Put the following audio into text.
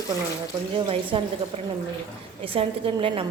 பண்ணுவாங்க. கொஞ்சம் வயசானதுக்கப்புறம் நம்ம வயசானதுக்குன்னு இல்லை, நம்ம.